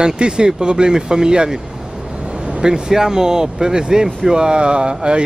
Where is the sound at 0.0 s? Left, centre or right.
Right.